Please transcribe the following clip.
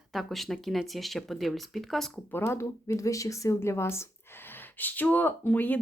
Також на кінець я ще подивлюсь підказку, пораду від вищих сил для вас. Що, мої